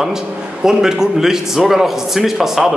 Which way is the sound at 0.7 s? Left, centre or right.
Centre.